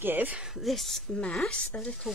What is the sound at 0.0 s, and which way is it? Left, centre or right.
Speech, right.